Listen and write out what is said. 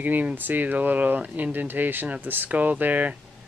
You can even see the little indentation of the skull there.